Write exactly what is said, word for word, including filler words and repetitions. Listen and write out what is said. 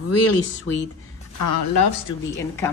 Really sweet. Uh, loves to be in company.